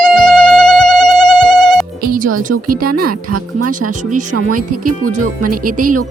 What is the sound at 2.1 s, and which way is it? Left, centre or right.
Music, right.